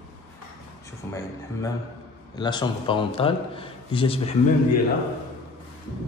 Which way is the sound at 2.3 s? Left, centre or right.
Centre.